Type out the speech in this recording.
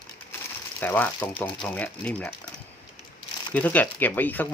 แต่ว่าตรงเนี้ยนิ่มแหละ คือถ้าเกิดเก็บไว้อีกสัก